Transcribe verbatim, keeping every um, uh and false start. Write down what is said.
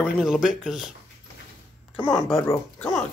Bear with me a little bit, because come on, Budrow. Come on.